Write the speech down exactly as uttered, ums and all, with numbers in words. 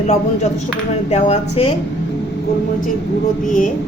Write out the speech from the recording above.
লবণ যথেষ্ট পরিমাণে দেওয়া আছে। গোলমরিচের গুঁড়ো দিয়ে।